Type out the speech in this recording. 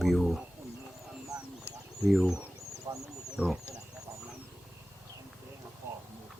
วิว วิว ดู